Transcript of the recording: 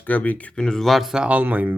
Bir küpünüz varsa almayın.